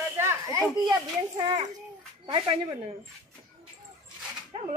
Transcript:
Pai pai ni bano.